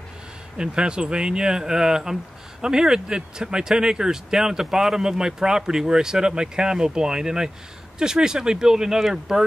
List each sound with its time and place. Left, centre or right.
0.6 s speech: centre